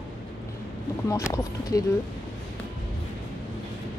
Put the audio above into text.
Donc manches courtes toutes les deux.